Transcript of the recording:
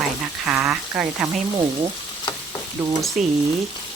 นะคะ ก็จะทำให้หมู ดูสี